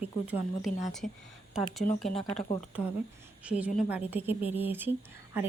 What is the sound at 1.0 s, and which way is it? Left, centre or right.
Speech, left.